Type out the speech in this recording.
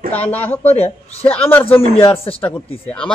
তা না করে সে আমার জমি নেওয়ার চেষ্টা করতেছে। আমার।